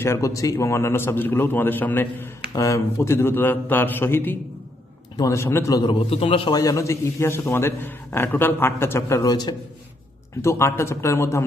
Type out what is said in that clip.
Share করছি এবং অন্যান্য সাবজেক্টগুলোও তোমাদের সামনে অতি দ্রুততার সহিতই তোমাদের সামনে তুলে ধরবো। তো তোমরা সবাই জানো যে ইতিহাসে তোমাদের টোটাল 8টা চ্যাপ্টার রয়েছে। তো 8টা চ্যাপ্টারের মধ্যে আমরা